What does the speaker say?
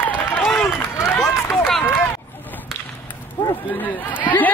One score, correct?